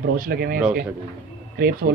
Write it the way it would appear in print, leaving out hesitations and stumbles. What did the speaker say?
Broach लगे हुए हैं इसके, क्रेप्स।